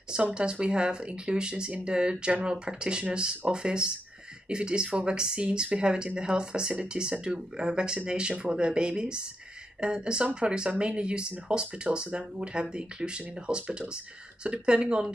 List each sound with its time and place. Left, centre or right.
0.1 s speech: centre